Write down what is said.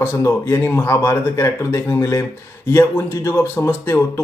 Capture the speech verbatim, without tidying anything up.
पसंद हो, यानी महाभारत के कैरेक्टर देखने मिले या उन चीज़ों को आप समझते हो तो।